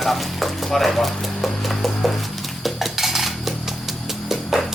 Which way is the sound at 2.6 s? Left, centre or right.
Centre.